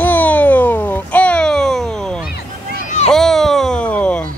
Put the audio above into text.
Oo! Oo! Oo!